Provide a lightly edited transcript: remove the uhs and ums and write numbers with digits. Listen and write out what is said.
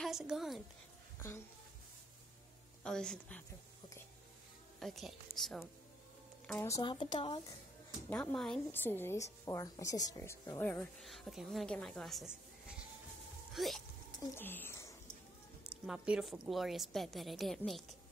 Has it gone? Oh, this is the bathroom. Okay. Okay, so I also have a dog. Not mine, Susie's, or my sister's, or whatever. Okay, I'm gonna get my glasses. Okay. My beautiful, glorious bed that I didn't make.